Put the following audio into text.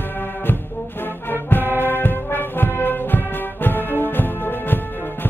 (no speech)